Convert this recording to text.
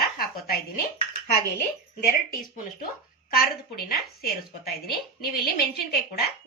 ಹಾಕೋತಾ ಇದ್ದೀನಿ. ಹಾಗೆ ಇಲ್ಲಿ 2 ಟೀ ಸ್ಪೂನ್ ಅಷ್ಟು ಖಾರದ ಪುಡಿನ ಸೇರಿಸ್ಕೊತಾ ಇದ್ದೀನಿ. ನೀವು ಇಲ್ಲಿ ಮೆಣಸಿನ್ಕಾಯಿ ಕೂಡ.